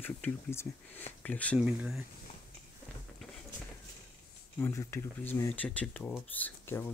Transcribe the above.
50 rupees में collection मिल रहा है। 150 रुपीज़ में अच्छे अच्छे टॉप्स, क्या बोल।